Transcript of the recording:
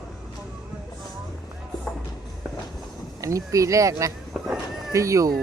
อันนี้ปีแรกนะ ที่อยู่